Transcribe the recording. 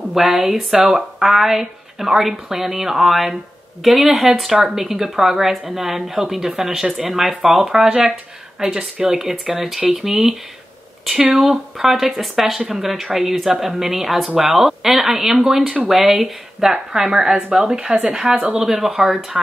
Weigh. So I am already planning on getting a head start, making good progress, and then hoping to finish this in my fall project. I just feel like it's gonna take me two projects, especially if I'm gonna try to use up a mini as well. And I am going to weigh that primer as well because it has a little bit of a hard time.